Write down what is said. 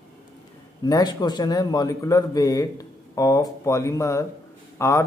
Next question है, molecular weight of polymer are.